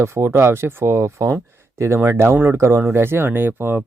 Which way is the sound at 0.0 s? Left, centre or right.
Right.